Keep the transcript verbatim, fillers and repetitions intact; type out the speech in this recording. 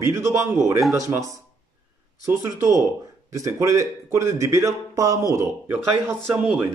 ビルド番号を連打します。そうするとですね、これで、これで developer mode、要は開発者モードに。